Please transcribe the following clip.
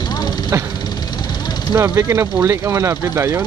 Nabi, kinapuli ka man nabi dayon.